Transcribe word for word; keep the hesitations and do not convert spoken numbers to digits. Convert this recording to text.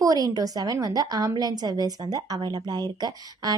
Four into seven வந்து ambulance service வந்து அவைலபிளாக இருக்குது.